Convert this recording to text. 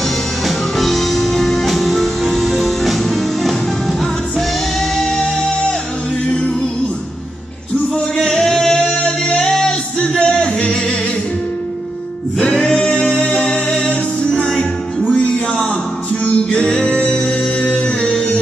I tell you to forget yesterday. This night we are together.